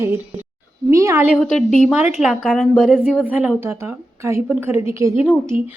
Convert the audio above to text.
मी आले होते डीमार्टला, कारण बरेच दिवस झाला होता आता काही पण खरेदी केली नव्हती.